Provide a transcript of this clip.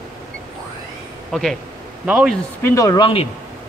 Okay, now is spindle running.